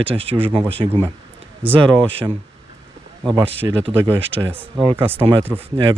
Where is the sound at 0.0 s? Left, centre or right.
Right.